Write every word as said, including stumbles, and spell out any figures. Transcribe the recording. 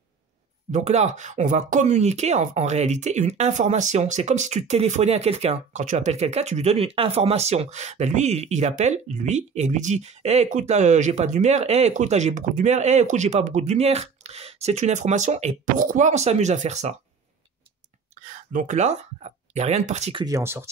Donc là, on va communiquer en, en réalité une information. C'est comme si tu téléphonais à quelqu'un. Quand tu appelles quelqu'un, tu lui donnes une information. Ben lui, il, il appelle, lui, et lui dit, eh, écoute, là, j'ai pas de lumière. Eh, écoute, là, j'ai beaucoup de lumière. Eh, écoute, j'ai pas beaucoup de lumière. C'est une information. Et pourquoi on s'amuse à faire ça? Donc là, il n'y a rien de particulier en sortie.